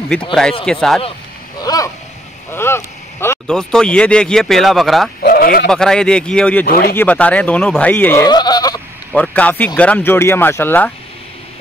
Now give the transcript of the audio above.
With price के साथ। दोस्तों ये देखिए पहला बकरा, एक बकरा ये देखिए, और ये जोड़ी की बता रहे हैं, दोनों भाई है ये, और काफ़ी गर्म जोड़ी है माशाल्लाह।